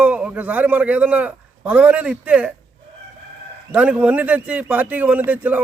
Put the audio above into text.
ఒకసారి మనకు ఏదన్నా పదవి అనేది ఇస్తే దానికి వన్ని తెచ్చి పార్టీకి వన్ని తెచ్చి ఇలా.